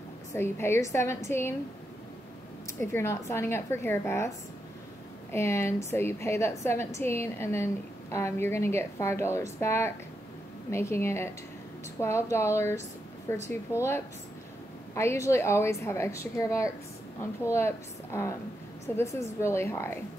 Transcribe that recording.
So you pay your $17 if you're not signing up for CarePass. And so you pay that $17, and then you're going to get $5 back, making it $12 for two pull-ups. I usually always have extra care bucks on pull-ups, so this is really high.